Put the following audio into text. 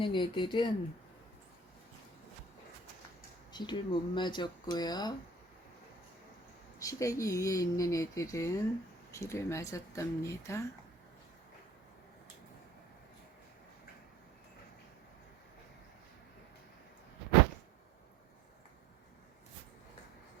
애들은 비를 못 맞았고요. 시래기 위에 있는 애들은 비를 맞았답니다.